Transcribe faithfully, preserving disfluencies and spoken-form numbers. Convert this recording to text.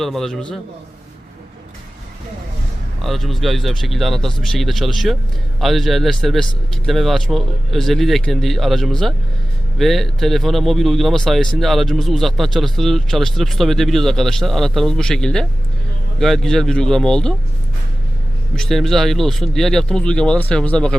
Aracımızı. Aracımız gayet güzel bir şekilde, anahtarsız bir şekilde çalışıyor. Ayrıca eller serbest kitleme ve açma özelliği de eklendi aracımıza. Ve telefona mobil uygulama sayesinde aracımızı uzaktan çalıştırıp, çalıştırıp stop edebiliyoruz arkadaşlar. Anahtarımız bu şekilde. Gayet güzel bir uygulama oldu. Müşterimize hayırlı olsun. Diğer yaptığımız uygulamalara sayfamızdan bakabilirsiniz.